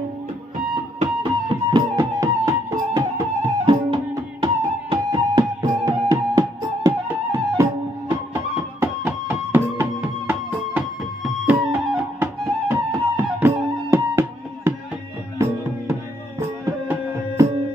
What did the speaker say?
(no speech)